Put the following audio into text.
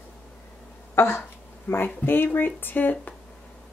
Oh, my favorite tip.